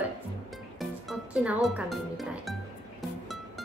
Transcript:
大きな狼みたい。